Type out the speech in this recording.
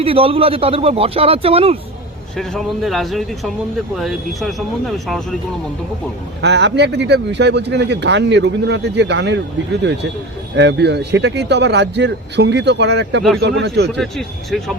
দলগুলো আছে তাদের উপর ভরসা হারাচ্ছে মানুষ। সেটা সম্বন্ধে, রাজনৈতিক সম্বন্ধে, বিষয় সম্বন্ধে আমি সরাসরি কোনো মন্তব্য করব না। হ্যাঁ, আপনি একটা যেটা বিষয় বলছিলেন যে গান নিয়ে রবীন্দ্রনাথের যে গানের বিকৃতি হয়েছে, সেটাকেই তো আবার রাজ্যের সঙ্গীত করার একটা পরিকল্পনা চলছে। শুনেছি সেই সব।